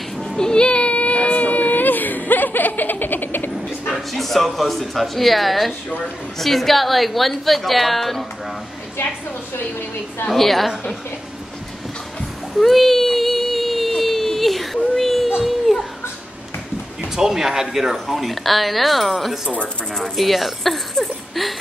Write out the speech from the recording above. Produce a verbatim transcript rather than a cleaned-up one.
Yay! She's so close to touching. Yeah. She's got like one foot down. One foot on the ground. Jackson will show you when he wakes up. Oh, yeah. Wee! Wee! You told me I had to get her a pony. I know. This will work for now, I guess. Yep.